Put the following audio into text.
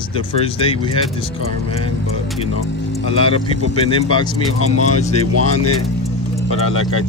The first day we had this car, man, but you know, a lot of people been inbox me how much they want it, but like I